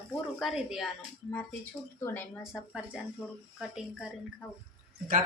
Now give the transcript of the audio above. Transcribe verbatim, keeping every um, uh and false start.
પૂરું કરી દેવાનું, મારથી છૂટતું નહીં. મેં સફરજન થોડુંક કટિંગ કરીને ખાવું.